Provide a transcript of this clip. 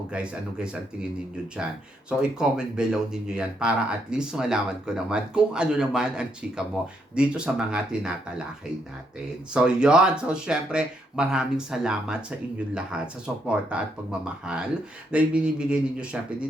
Guys, ano guys ang tingin ninyo dyan? So, i-comment below ninyo yan para at least malaman ko naman kung ano naman ang chika mo dito sa mga tinatalakay natin. So, yon. So, syempre, maraming salamat sa inyong lahat sa suporta at pagmamahal na ibinibigay ninyo syempre.